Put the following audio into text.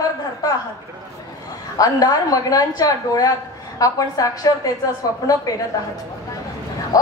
धरता आहात. अंधार मग्नांच्या डोळ्यात आपण साक्षरतेचं स्वप्न पेरत आहात.